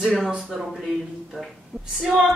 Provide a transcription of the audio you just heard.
90 рублей литр. Все.